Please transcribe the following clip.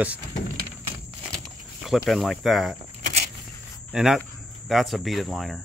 Just clip in like that. And that's a beaded liner.